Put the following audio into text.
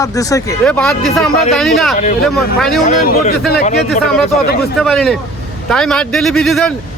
দিছে কে? এ বাদ দিছে আমরা জানি না, এটা পানি উন্নয়ন বোর্ড দিছে না কে দিছে আমরা তো অত বুঝতে পারিনি। তাই মাটিডালি ব্রিজের।